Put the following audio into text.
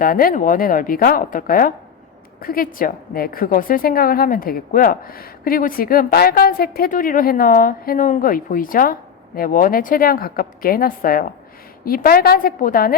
원의 넓이가 어떨까요? 크겠죠. 네, 그것을 생각을 하면 되겠고요. 그리고 지금 빨간색 테두리로 해놓은 거 보이죠? 네, 원에 최대한 가깝게 해놨어요. 이 빨간색보다는